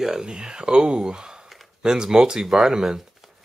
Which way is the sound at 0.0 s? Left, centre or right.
Centre.